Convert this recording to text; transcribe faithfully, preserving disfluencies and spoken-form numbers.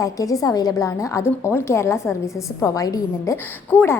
Packages available ആണ്. അതും all Kerala services provide ചെയ്യുന്നുണ്ട്. കൂടാതെ.